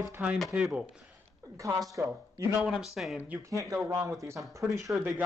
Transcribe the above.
Timetable. Costco. You know what I'm saying. You can't go wrong with these. I'm pretty sure they got